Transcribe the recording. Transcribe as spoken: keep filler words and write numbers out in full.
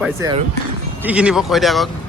পাইছে আৰু কি কিনিব কৈ দে আকৌ।